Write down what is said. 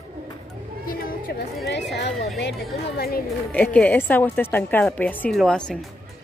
Tiene mucha basura esa agua verde. ¿Cómo van a limpiar? Es que esa agua está estancada, pues así lo hacen.